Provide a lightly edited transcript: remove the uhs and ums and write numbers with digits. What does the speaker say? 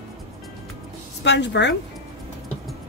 Sponge broom.